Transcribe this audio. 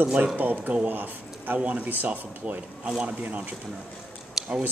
The light bulb go off? I want to be self-employed. I want to be an entrepreneur. Or was